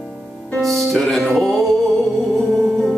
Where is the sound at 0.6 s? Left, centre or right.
Centre.